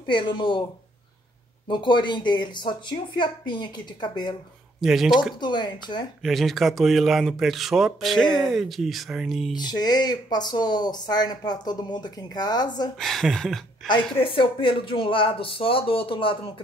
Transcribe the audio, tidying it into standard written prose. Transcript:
Pelo no corinho dele, só tinha um fiapinho aqui de cabelo. E a gente todo doente, né? E a gente catou ele lá no pet shop, cheio de sarninha. Cheio, passou sarna pra todo mundo aqui em casa. Aí cresceu o pelo de um lado só, do outro lado não.